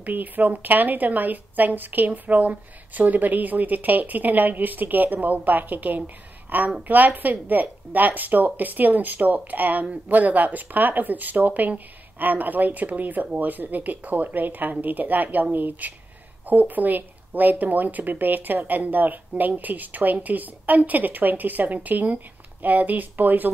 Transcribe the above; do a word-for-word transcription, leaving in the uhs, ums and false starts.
Be from Canada, my things came from, so they were easily detected, and I used to get them all back again. I'm glad for that that stopped, the stealing stopped. Um, whether that was part of it stopping, um, I'd like to believe it was, that they get caught red-handed at that young age. Hopefully led them on to be better in their nineties, twenties, into the twenty seventeen. Uh, these boys will